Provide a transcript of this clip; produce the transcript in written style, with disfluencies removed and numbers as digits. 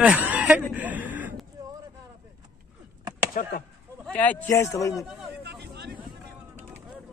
छक्का। Catch. Catch था भाई।